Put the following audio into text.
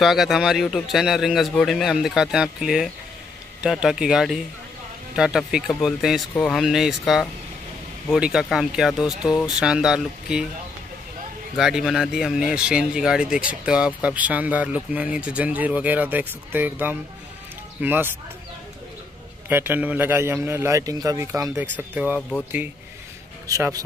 स्वागत हमारे YouTube channel rings body में। हम दिखाते हैं आपके लिए टाटा की गाड़ी, टाटा पिकअप बोलते हैं इसको। हमने इसका बॉडी का काम किया दोस्तों, शानदार लुक की गाड़ी बना दी हमने। सीएनजी गाड़ी देख सकते हो आप, काफ़ी शानदार लुक में, नीचे जंजीर वगैरह देख सकते हो, एकदम मस्त पैटर्न में लगाई हमने। लाइटिंग का भी काम देख सकते हो आप, बहुत ही साफ।